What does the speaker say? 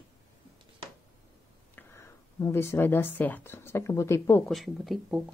Vamos ver se vai dar certo. Será que eu botei pouco? Acho que eu botei pouco.